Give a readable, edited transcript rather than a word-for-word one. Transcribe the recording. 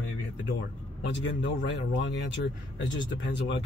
Maybe hit the door. Once again, no right or wrong answer. It just depends on what